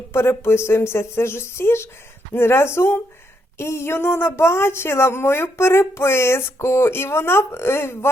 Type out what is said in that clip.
Переписуємося, це ж усі ж разом. І Юнона бачила мою переписку, і вона.